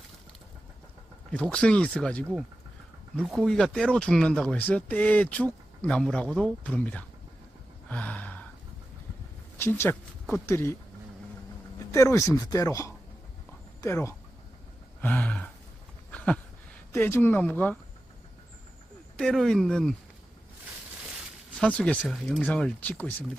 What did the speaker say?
독성이 있어가지고 물고기가 때로 죽는다고 해서 때죽나무라고도 부릅니다. 아, 진짜 꽃들이 때로 있습니다. 때로. 때로. 아, 때죽나무가 때로 있는 산속에서 영상을 찍고 있습니다.